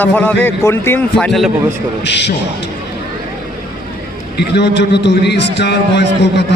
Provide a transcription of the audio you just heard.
ফলাফল হবে, কোন টিম ফাইনালে প্রবেশ করবে। শট কিক নেওয়ার জন্য তৈরি স্টার বয়েজ কলকাতা।